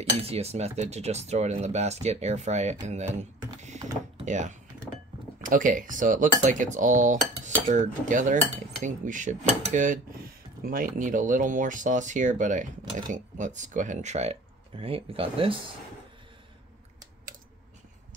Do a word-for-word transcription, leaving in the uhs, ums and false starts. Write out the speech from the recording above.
Easiest method to just throw it in the basket, air fry it, and then, yeah. Okay, so it looks like it's all stirred together. I think we should be good. Might need a little more sauce here, but I, I think let's go ahead and try it. All right, we got this.